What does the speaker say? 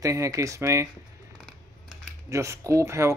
हैं कि इसमें जो स्कूप है वो।